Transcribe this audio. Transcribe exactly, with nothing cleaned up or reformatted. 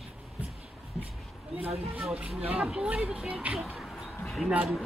미나리 투어 치면 보호해줄게, 이렇게. 미나리.